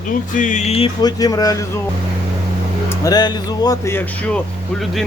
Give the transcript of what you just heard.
Продукцію, її потім реалізувати, якщо у людини.